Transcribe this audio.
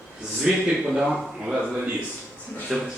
Звідки куди везли ліс? Це